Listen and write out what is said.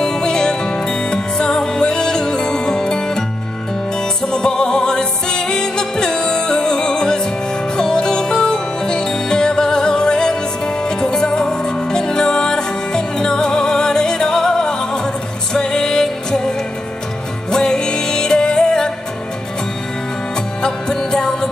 Win, some will lose. Some are born to sing the blues. Oh, the movie never ends. It goes on and on and on and on. Stranger waiting up and down the